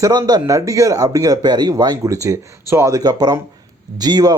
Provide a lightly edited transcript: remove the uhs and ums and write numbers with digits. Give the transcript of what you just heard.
சிறந்த நடிகர் அப்படிங்கிற பேரையும் வாங்கி கொடுச்சு. ஸோ அதுக்கப்புறம் ஜீவா.